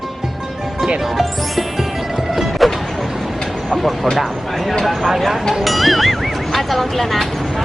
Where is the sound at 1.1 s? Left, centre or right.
Centre.